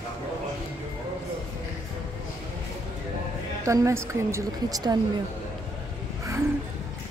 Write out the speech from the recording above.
Dönmez kuyumculuk hiç dönmüyor.